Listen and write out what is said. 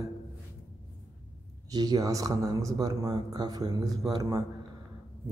Жеке асханаңыз бар ма, кафеңіз бар ма?